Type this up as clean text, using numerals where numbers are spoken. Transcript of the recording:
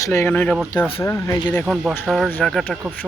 আসলে এখানে নিরাপত্তা আছে। এই যে দেখুন বসার জায়গাটা খুব।